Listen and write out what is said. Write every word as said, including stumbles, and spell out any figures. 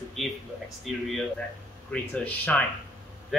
To give your exterior that greater shine.